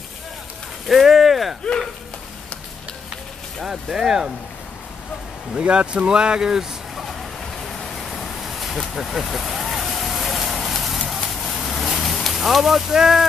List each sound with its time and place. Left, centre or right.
0.8 s a sound: centre
3.6 s speech: centre
5.6 s speech: right
7.6 s vehicle: centre
12.9 s speech: centre